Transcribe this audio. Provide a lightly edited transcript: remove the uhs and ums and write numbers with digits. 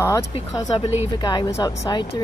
Because I believe a guy was outside.